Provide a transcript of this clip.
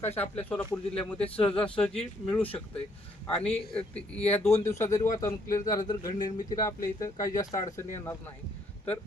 आपल्या सोलापूर जिल्ह्यामध्ये सहजासहजी मिळू शकते आणि या 2 दिवसात जरी वातावरण क्लिअर झालं तर घड निर्मितीला आपल्या इथं काही जास्त अडचणी येणार नाही. तर.